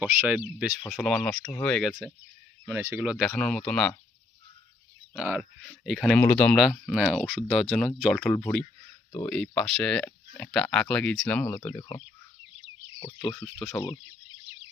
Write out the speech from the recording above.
বর্ষায় বেশ ফসল আমার নষ্ট হয়ে গেছে, মানে সেগুলো দেখানোর মতো না। আর এখানে মূলত আমরা ওষুধ দেওয়ার জন্য জল টল ভরি। তো এই পাশে একটা আখ লাগিয়েছিলাম মূলত, দেখো কত সুস্থ সবল।